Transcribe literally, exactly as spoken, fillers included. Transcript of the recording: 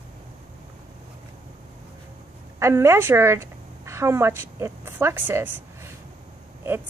I measured how much it flexes. It's